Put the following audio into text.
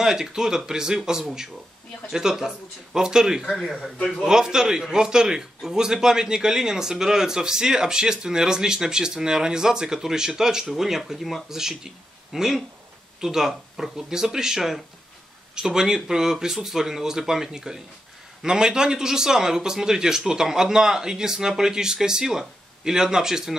Знаете, кто этот призыв озвучивал. Это Я хочу, чтобы так. озвучили. Во-вторых, возле памятника Ленина собираются все общественные, различные общественные организации, которые считают, что его необходимо защитить. Мы им туда проход не запрещаем, чтобы они присутствовали возле памятника Ленина. На Майдане то же самое. Вы посмотрите, что там одна единственная политическая сила или одна общественная